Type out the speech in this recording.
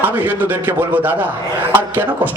আমি হিন্দুদেরকে বলবো, দাদা আর কেন কষ্ট?